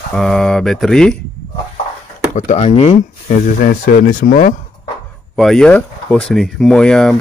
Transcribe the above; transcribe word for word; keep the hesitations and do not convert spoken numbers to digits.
Uh, bateri, kotak angin, sensor-sensor ni semua, wire, hose ni semua yang.